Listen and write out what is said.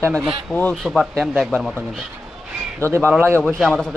টেম, একদম full super টেম দেখবার মতন কিন্তু। যদি ভালো লাগে অবশ্যই আমাদের সাথে।